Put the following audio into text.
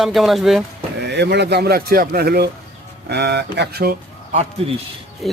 দাম কেমন আসবে? এ মালটার দাম রাখছি আপনার হলো 138।